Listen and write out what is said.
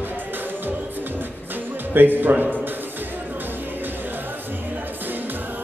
Face front.